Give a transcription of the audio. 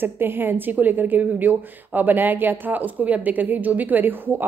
सकते हैं। एनसी को लेकर के भी वीडियो बनाया गया था, उसको भी आप देख करके जो भी क्वेरी हो।